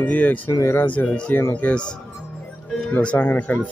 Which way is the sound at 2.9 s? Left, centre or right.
Left.